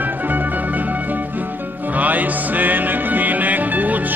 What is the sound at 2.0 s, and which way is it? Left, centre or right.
Music, right.